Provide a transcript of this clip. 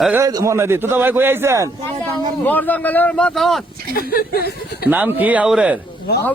মনে দি তুতা ভাই কই আইছেন? নাম কি হাউরের?